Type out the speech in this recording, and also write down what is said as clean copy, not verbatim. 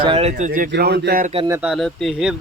शाळेचं जे ग्राउंड तयार करण्यात आलं ते हे.